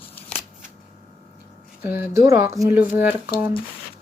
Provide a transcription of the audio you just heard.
Дурак, нульовий аркан.